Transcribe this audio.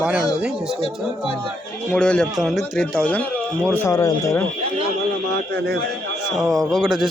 బాగానే ఉండదు, చూసుకోవచ్చు. 3000 చెప్తామండి, 3000, 3000 వెళ్తారు. సో ఒక్కొక్కటి వచ్చేసి.